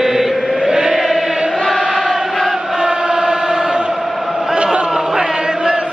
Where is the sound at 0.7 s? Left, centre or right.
Centre.